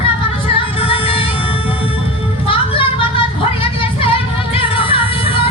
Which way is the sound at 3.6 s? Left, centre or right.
Centre.